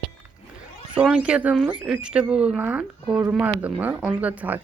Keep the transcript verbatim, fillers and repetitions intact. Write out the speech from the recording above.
Sonraki adımımız üçte bulunan koruma adımı. Onu da takip.